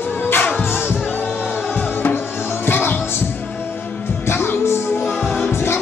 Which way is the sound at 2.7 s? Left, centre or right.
Left.